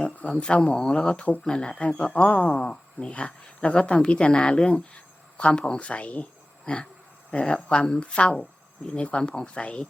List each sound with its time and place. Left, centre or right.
0.2 s speech: left
0.7 s speech: centre
2.2 s speech: left
2.6 s speech: centre
7.3 s speech: left